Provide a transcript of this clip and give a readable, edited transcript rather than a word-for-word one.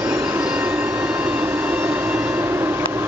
(no speech)